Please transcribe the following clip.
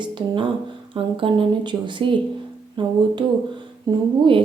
అంకన్నను చూసి నవ్వుతూ నువ్వు.